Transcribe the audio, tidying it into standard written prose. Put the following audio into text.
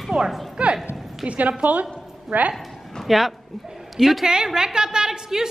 4. Good. He's going to pull it. Rhett? Yep. You okay? Rhett got that excuse.